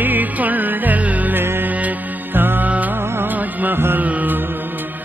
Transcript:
కొండల్లే Taj Mahal.